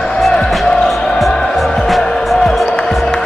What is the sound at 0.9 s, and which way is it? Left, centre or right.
Music, centre.